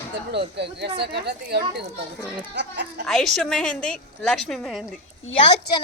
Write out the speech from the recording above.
ಬಿಡು, ಕಸ ಕಟ್ಟತ್ತಿಗೆ ಅಂಟಿರ್ತದೆ. ಐಶು ಮೆಹಂದಿ, ಲಕ್ಷ್ಮಿ ಮೆಹಂದಿ. ಯಾವ.